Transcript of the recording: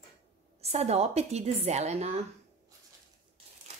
Sada opet ide zelena.